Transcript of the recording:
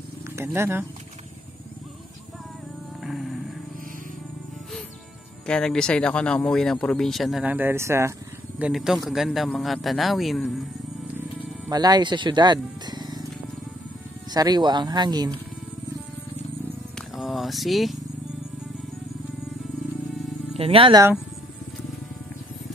Ganda, no? Kaya nag-decide ako na umuwi ng probinsya na lang dahil sa ganitong kagandang mga tanawin. Malayo sa syudad. Sariwa ang hangin. Oh, see? Yan nga lang.